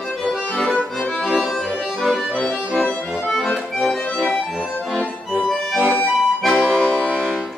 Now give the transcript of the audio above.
(no speech)